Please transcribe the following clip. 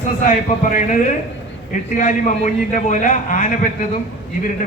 ആയപ്പോ പറയണത് എട്ടുകാലി മമ്മൂഞ്ഞിന്റെ പോലെ ആന പെറ്റതും ഇവരുടെ.